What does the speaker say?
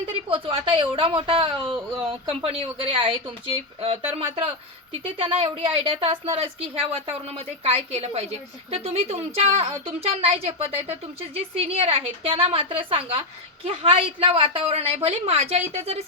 तरी पोचवा. आता एवढा मोठा कंपनी वगैरे आहे तुमची, तर मात्र तिथे त्यांना एवढी आयडिया तर असणारच की ह्या वातावरणामध्ये काय केलं पाहिजे. तर तुम्ही तुमच्या तुमच्या नाही झेपत आहे तर तुमचे जे सिनियर आहेत त्यांना मात्र सांगा की हा इथला वातावरण आहे. भले माझ्या इथे जरी.